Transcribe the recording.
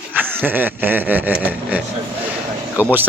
Kumusta?